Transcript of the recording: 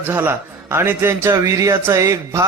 झाला आणि त्यांच्या वीर्याचा एक भाग.